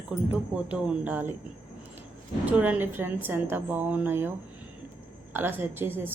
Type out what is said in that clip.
కుంటూ పోతూ ఉండాలి. చూడండి ఫ్రెండ్స్, ఎంత బాగున్నాయో. అలా సెట్ చేసేసి.